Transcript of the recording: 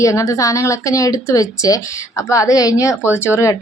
അങ്ങനത്തെ സാധനങ്ങളൊക്കെ ഞാൻ എടുത്ത് വെച്ചേ. അപ്പോൾ അത് കഴിഞ്ഞ് പൊതിച്ചോറ്.